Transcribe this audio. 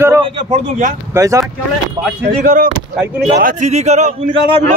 करो। क्या फोड़ दूं क्या? कैसा? बात सीधी करो, बात सीधी करो। निकाला।